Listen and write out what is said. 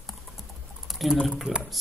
Inner class.